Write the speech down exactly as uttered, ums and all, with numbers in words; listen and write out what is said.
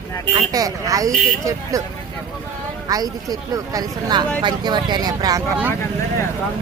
అంటే ఐదు చెట్లు, ఐదు చెట్లు కలిసి ఉన్న పంచవటి అనే ప్రాంతము.